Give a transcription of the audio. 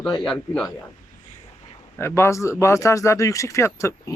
Da yani günah yani. Bazı terzilerde yüksek fiyat.